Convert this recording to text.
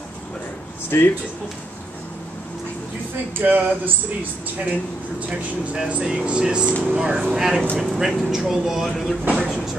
What I Steve? Do you think the city's tenant protections as they exist are adequate? Rent control law and other protections